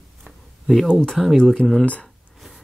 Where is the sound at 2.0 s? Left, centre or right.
Centre.